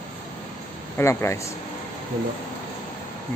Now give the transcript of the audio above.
Walang price. Wala.